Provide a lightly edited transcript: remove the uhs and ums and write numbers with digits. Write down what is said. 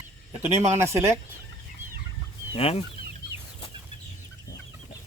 Ito na yung mga na-select. Yan.